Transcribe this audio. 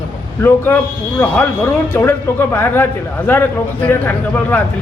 लोक पूर्ण हॉल भरून तेवढेच लोक बाहेर राहतील, हजार लोक तरी या कार्यक्रमाला राहतील.